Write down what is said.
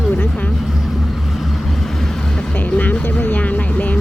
อยู่นะคะ กระแสน้ำเจ้าพระยาไหลแรง